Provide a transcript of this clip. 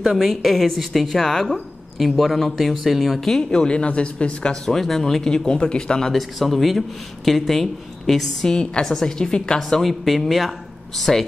Também é resistente à água, embora não tenha o selinho aqui, eu olhei nas especificações, né, no link de compra que está na descrição do vídeo, que ele tem essa certificação IP67.